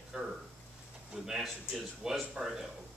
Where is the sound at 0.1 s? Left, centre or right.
Centre.